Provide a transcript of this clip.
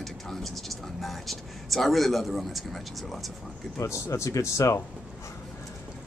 Times is just unmatched. So I really love the romance conventions. They're lots of fun. Good people. That's a good sell.